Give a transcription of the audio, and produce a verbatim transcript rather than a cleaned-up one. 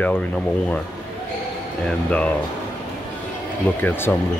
Gallery number one and uh, look at some of the